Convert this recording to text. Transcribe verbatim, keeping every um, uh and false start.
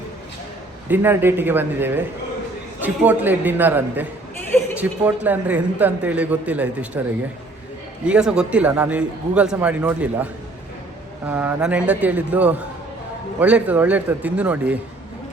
Dinner ಡೇಟಿಗೆ ಬಂದಿದ್ದೇವೆ. ಚಿಪೋಟ್ಲೆ dinner ಅಂತೆ. ಚಿಪೋಟ್ಲೆ ಅಂದರೆ ಎಂತ ಅಂತೇಳಿ ಗೊತ್ತಿಲ್ಲ ಆಯ್ತು ಇಷ್ಟವರೆಗೆ. ಈಗ ಸಹ ಗೊತ್ತಿಲ್ಲ, ನಾನು ಗೂಗಲ್ ಸಹ ಮಾಡಿ ನೋಡಲಿಲ್ಲ. ನನ್ನ ಹೆಂಡತಿ ಹೇಳಿದ್ಲು, ಒಳ್ಳೆ ಇರ್ತದೆ, ಒಳ್ಳೆ ಇರ್ತದೆ, ತಿಂದು ನೋಡಿ.